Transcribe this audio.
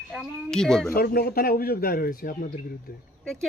কি বলবেন? স্বরূপনগর থানায় অভিযোগ দায়ের হয়েছে আপনাদের বিরুদ্ধে। কে?